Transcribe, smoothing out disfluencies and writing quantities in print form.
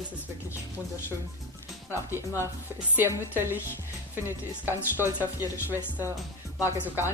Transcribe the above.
Das ist wirklich wunderschön. Und auch die Emma ist sehr mütterlich, findet, ist ganz stolz auf ihre Schwester und mag es so gar